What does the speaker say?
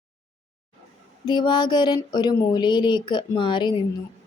ദിവാകരൻ ഒരു മൂലയിലേക്ക് മാറിനിന്നു.